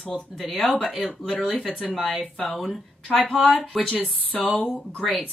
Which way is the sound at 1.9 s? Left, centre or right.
Centre.